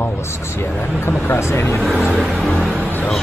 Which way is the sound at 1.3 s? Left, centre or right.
Left.